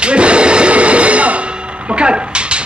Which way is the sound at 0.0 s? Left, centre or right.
Right.